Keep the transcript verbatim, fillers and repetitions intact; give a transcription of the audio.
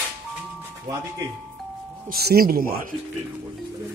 O A de quê? O símbolo, mano.